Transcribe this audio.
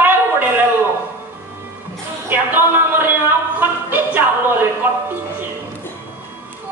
भायर उडयलेलो. तेदोना मरे हांव कत्तीचे आहलो रे, कत्तीचे.